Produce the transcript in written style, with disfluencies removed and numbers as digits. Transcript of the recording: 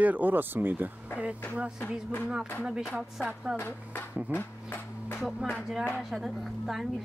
Yer orası mıydı? Evet, burası, biz bunun altında 5-6 saat kaldık. Çok macera yaşadık. Daim.